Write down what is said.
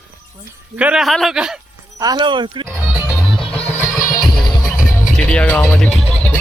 खरं आलो का? आलो. चिडिया गावामध्ये.